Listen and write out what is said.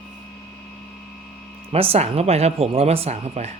มัดสามเข้าไปครับผมร้อยมัดสามเข้าไป